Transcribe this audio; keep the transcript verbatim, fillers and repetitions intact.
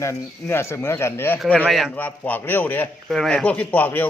นั่นเนื้อเสมอกันเด้ เขาเอิ้นว่าหยัง ว่าปอกเร็วเด้ เขาเอิ้นว่าหยัง ไอ้พวกที่ปอกเร็ว